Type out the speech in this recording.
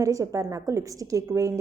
మరీ చెప్పారు నాకు లిప్స్టిక్ ఎక్కువ వేయండి.